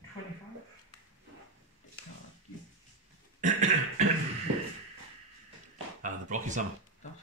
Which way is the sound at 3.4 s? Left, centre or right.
Centre.